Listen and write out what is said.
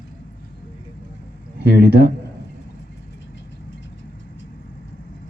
ಹೇಳಿದ.